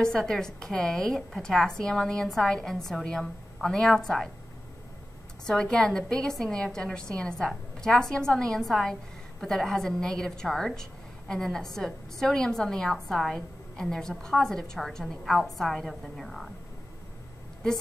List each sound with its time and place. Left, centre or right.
0.0 s a woman's voice: centre
5.4 s a woman's voice: centre